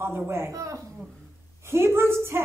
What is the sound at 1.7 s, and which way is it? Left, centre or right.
Speech, right.